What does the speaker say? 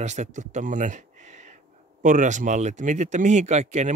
Porrastettu tämmönen porrasmalli. Että mietin, että mihin kaikkeen ne.